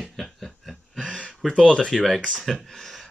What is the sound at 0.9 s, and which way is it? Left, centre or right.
Speech, left.